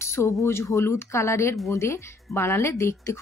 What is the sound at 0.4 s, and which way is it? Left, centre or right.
Speech, left.